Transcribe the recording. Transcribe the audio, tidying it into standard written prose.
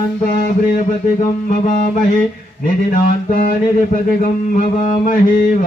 प्रियपतिगं भवामहे निधिनान्ता निधिपतिगं भवामहे।